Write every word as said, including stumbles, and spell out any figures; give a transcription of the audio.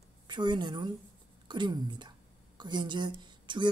표현해 놓은 그림입니다. 그게 이제 주객.